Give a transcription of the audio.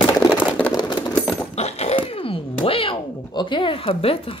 Wow، okay، حبيتها.